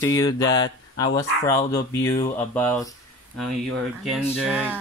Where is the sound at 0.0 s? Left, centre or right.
Centre.